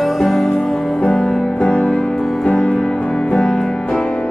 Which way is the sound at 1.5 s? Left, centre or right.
Left.